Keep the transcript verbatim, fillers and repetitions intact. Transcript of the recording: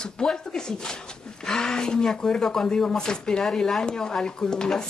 Supuesto que sí. Ay, me acuerdo cuando íbamos a esperar el año al Culunga.